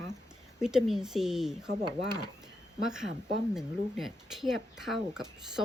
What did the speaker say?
วิตามินซีเขาบอกว่ามะขามป้อมหนึ่งลูกเนี่ยเทียบเท่ากับส้ม